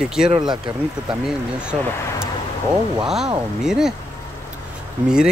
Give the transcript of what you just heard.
Que quiero la carnita también, bien solo. Oh, wow, mire. Mire.